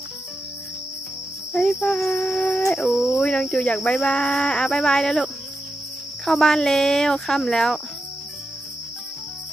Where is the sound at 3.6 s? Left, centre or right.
Left.